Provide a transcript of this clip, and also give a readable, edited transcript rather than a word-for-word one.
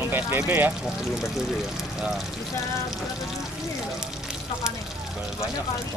PSBB ya. Oh, sebelum PSBB ya. Ya. Bisa berapa ini stokannya? Banyak.